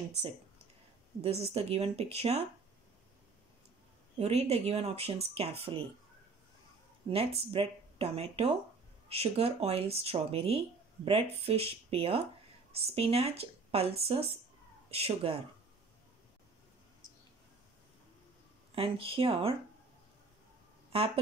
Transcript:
This is the given picture. You read the given options carefully. Nuts, bread, tomato, sugar, oil, strawberry, bread, fish, pear, spinach, pulses, sugar. And here, apple.